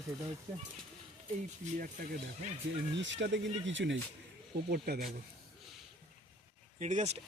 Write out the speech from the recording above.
সেটা হচ্ছে এই প্লেয়ারটাকে দেখো, যে নিচটাতে কিন্তু কিছু নেই, ওপরটা দেখো, এটা জাস্ট।